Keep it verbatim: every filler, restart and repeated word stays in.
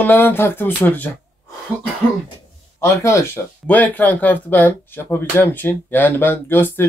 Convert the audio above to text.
Neden taktığımı söyleyeceğim. Arkadaşlar, bu ekran kartı ben yapabileceğim için, yani ben göstereyim.